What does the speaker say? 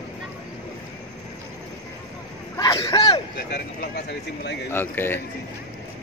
Belajar ngevlog Pak Sawiji mulai. Oke.